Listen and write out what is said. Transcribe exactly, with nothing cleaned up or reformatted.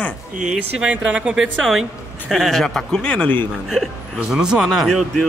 E esse vai entrar na competição, hein? Ele já tá comendo ali, mano. Fazendo zona. Meu Deus.